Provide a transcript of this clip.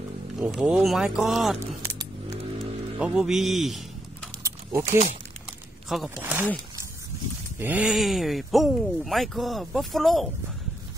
โอ้โห my god บับเบิลบี โอเค เข้ากระป๋องเลย เฮ้ยปู my god buffalo.